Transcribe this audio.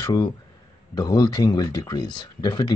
Through the whole thing will decrease. Definitely.